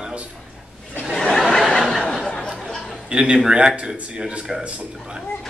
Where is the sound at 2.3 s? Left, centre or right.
Centre.